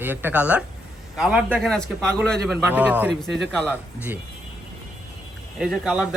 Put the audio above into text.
এই একটা colour. Colour দেখেন, আজকে পাগল হয়ে যাবেন বাটিকের থ্রি পিস। এই যে কালার। এই যে কালার।